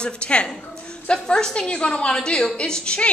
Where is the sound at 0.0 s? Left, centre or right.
Left.